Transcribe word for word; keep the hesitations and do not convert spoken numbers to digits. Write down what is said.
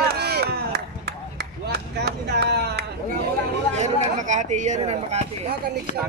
Yellow ng Makati, yellow ng Makati.